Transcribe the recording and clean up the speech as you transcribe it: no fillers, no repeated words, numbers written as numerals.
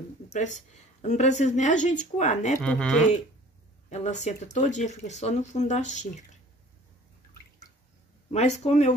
Não precisa nem a gente coar, né? Porque ela senta todinha, fica só no fundo da xícara. Mas como eu